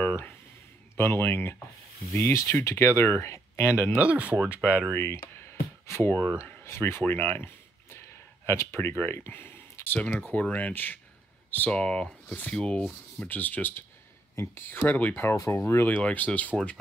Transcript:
Bundling these two together and another Forge battery for $349. That's pretty great. 7¼ inch saw, the Fuel, which is just incredibly powerful, really likes those Forge.